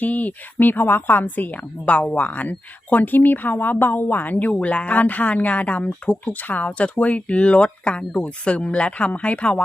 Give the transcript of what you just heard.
ที่มีภาวะความเสี่ยงเบาหวาน คนที่มีภาวะเบาหวานอยู่แล้ว การทานงาดำทุกๆเช้าจะช่วยลดการดูดซึม และทำให้ภาวะ